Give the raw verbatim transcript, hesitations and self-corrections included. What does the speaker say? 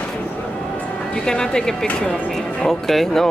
You cannot take a picture of me, okay? Okay, no.